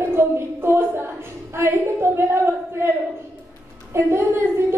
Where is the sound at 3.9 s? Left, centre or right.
Right.